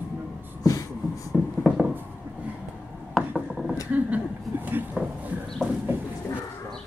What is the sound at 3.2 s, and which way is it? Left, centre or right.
Rub, centre.